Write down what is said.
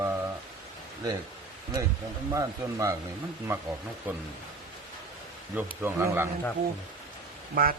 เลขของอาตมาส่วนมากนี่มันมักออกนำคนอยู่ช่วงหลังๆ ครับ ปู่ บาด